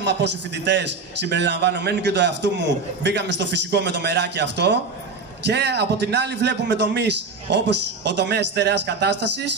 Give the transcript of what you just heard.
Πόσοι φοιτητές, συμπεριλαμβανομένου και του εαυτού μου, μπήκαμε στο φυσικό με το μεράκι αυτό. Και από την άλλη βλέπουμε τομείς όπως ο τομέας της στερεάς κατάστασης.